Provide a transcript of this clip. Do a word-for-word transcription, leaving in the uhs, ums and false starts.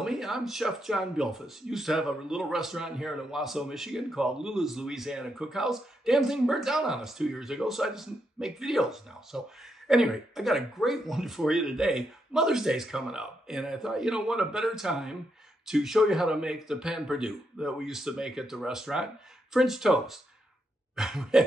Me, I'm Chef John Beilfuss. Used to have a little restaurant here in Owosso, Michigan called Lula's Louisiana Cookhouse. Damn thing burnt down on us two years ago, so I just make videos now. So anyway, I got a great one for you today. Mother's Day's coming up, and I thought, you know what, a better time to show you how to make the pain perdu that we used to make at the restaurant. French toast.